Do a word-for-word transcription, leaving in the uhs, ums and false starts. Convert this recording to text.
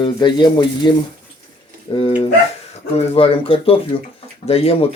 Даємо їм, е, коли зваримо картоплю, даємо.